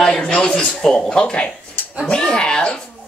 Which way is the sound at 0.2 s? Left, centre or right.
Left.